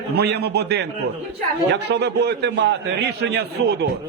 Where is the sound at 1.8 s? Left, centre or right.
Right.